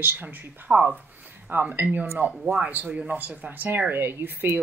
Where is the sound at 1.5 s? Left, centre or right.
Right.